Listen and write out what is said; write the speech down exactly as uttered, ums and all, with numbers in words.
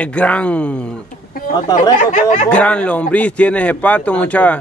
Gran, gran lombriz tiene ese pato, muchacha.